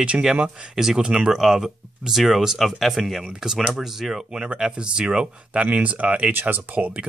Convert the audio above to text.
H in gamma is equal to number of zeros of F in gamma, because whenever F is 0, that means H has a pole.